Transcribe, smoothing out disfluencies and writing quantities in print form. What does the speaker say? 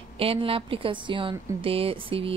En la aplicación de CVS.